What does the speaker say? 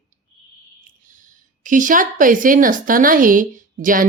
खिशात पैसे नसतानाही ज्याने.